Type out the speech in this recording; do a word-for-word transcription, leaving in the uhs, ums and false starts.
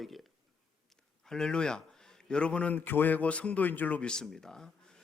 얘기예요. 할렐루야. 여러분은 교회고 성도인 줄로 믿습니다.